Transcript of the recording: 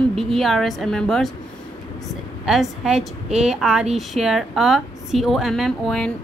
BERS members, SHARE share a COMMON.